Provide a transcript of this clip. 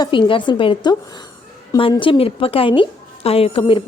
ఫింగర్స్ని పెడుతూ మంచి మిరపకాయని ఆ యొక్క మిరప.